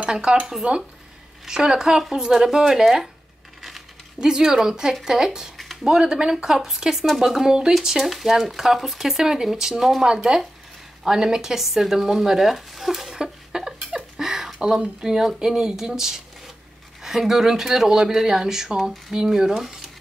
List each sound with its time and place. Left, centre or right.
0.0 s speech: centre
4.2 s speech: centre
13.2 s a sound: centre
15.0 s speech: centre